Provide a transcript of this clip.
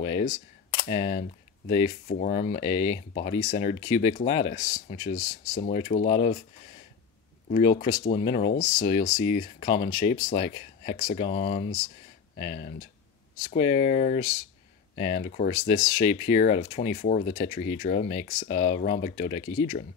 Ways, and they form a body-centered cubic lattice, which is similar to a lot of real crystalline minerals. So you'll see common shapes like hexagons and squares. And of course, this shape here out of 24 of the tetrahedra makes a rhombic dodecahedron.